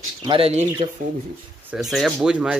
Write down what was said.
Amarelinha, gente, é fogo, gente. Essa aí é boa demais.